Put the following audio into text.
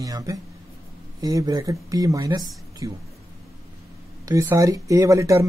यहाँ पे A bracket P minus Q। तो ये सारी ए वाली टर्म।